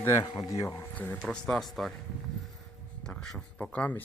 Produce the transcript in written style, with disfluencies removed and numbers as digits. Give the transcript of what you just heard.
Йде від його. Це не проста сталь. Так що поки.